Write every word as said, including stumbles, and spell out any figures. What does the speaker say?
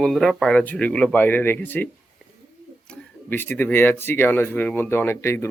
বন্ধুরা, পায়রা ঝুড়িগুলো বাইরে রেখেছি, বৃষ্টিতে ভেজে যাচ্ছি, কেননা ঝুড়ির মধ্যে অনেকটাই।